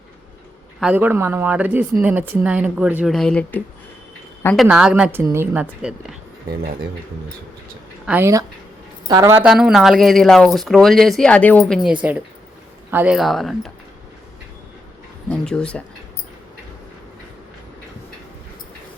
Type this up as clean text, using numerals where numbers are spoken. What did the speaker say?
అది కూడా మనం ఆర్డర్ చేసిందే నచ్చింది ఆయనకు కూడా. చూడు హైలైట్. అంటే నాకు నచ్చింది, నీకు నచ్చలేదు. నేను అదే ఓపెన్ చేసి చూపించా. అయినా తర్వాత నువ్వు నాలుగైదు ఇలా ఒక స్క్రోల్ చేసి అదే ఓపెన్ చేశాడు, అదే కావాలంట. నేను చూసా.